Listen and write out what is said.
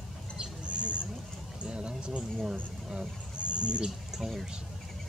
Yeah, that one's a little more muted colors.